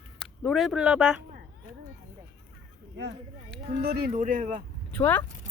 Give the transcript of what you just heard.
노래 불러봐. 야, 분놀이 노래해봐. 좋아?